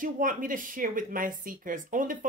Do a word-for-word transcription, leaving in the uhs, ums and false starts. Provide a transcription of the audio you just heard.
You want me to share with my seekers, only for